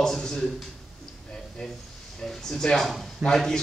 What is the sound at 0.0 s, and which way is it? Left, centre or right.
Speech, centre.